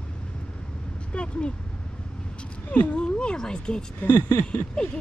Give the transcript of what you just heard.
Got me. Nie vazgeçtim.